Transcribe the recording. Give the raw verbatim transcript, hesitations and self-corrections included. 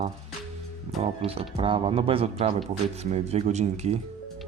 No plus odprawa, no bez odprawy powiedzmy dwie godzinki.